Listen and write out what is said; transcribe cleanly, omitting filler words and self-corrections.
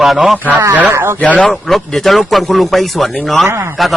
เนาะ ครับ เดี๋ยวจะรบกวนคุณลุงไปอีกส่วนหนึ่งเนาะก็ต